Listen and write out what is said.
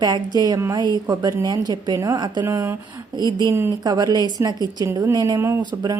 Pack చేయమ్మా ఈ కొబ్బరిని అని చెప్పాను. అతను దీన్ని కవర్లో వేసి నాకు ఇచ్చిండు. నేనేమో శుభ్రంగా.